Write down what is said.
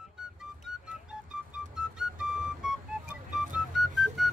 (no speech)